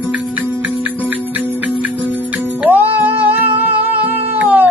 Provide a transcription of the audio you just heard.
ও।